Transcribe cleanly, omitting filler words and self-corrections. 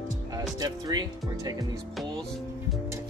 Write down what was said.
Step three, we're taking these poles and